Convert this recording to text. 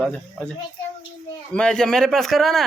आजा आजा, मैं मेरे पास करा ना।